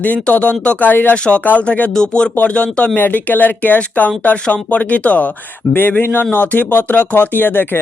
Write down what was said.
দিন তদন্তকারীরা সকাল থেকে দুপুর পর্যন্ত মেডিকেলের ক্যাশ কাউন্টার সম্পর্কিত বিভিন্ন নথিপত্র খতিয়ে দেখেন।